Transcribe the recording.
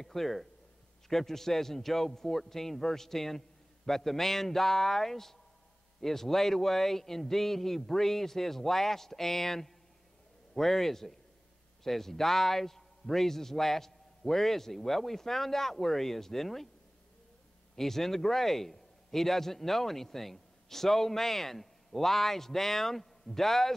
Clear. Scripture says in Job 14, verse 10, but the man dies, is laid away, indeed he breathes his last, and where is he? It says he dies, breathes his last. Where is he? Well, we found out where he is, didn't we? He's in the grave. He doesn't know anything. So man lies down, does